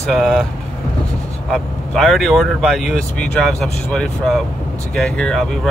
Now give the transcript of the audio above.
I already ordered my USB drives. I'm just waiting for to get here. I'll be